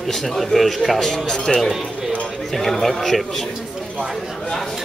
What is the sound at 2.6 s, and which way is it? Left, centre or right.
Speech, centre.